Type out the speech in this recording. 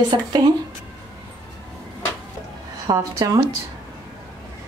सकते हैं हाफ चम्मच।